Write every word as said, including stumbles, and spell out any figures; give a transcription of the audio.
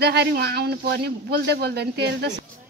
उहाँ आउनु पर्ने, बोल्दै बोल्दैन त्यसले त।